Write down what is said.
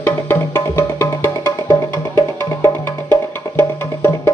(no speech)